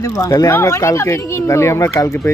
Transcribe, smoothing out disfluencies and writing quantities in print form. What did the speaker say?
তাহলে আমরা কালকে।